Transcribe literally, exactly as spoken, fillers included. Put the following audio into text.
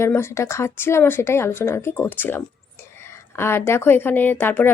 আর মা সেটা খাচ্ছিলাম আর সেটাই আলোচনা আর কি করছিলাম। আর দেখো এখানে তারপরে।